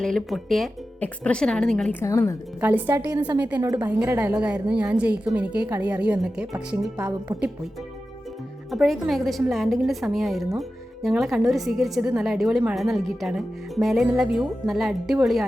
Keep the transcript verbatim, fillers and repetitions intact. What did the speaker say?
തലയിൽ പൊട്ടിയ എക്സ്പ്രഷനാണ് നിങ്ങൾ ഈ കാണുന്നത്. കളി സ്റ്റാർട്ട് ചെയ്യുന്ന സമയത്ത് എന്നോട് ഭയങ്കര ഡയലോഗായിരുന്നു, ഞാൻ ജയിക്കും, എനിക്ക് കളി അറിയൂ എന്നൊക്കെ. പക്ഷേങ്കിൽ പാവം പൊട്ടിപ്പോയി. അപ്പോഴേക്കും ഏകദേശം ലാൻഡിങ്ങിന്റെ സമയമായിരുന്നു. ഞങ്ങളെ കണ്ണൂർ സ്വീകരിച്ചത് നല്ല അടിപൊളി മഴ നൽകിയിട്ടാണ്. മേലെ നിന്നുള്ള വ്യൂ നല്ല അടിപൊളി.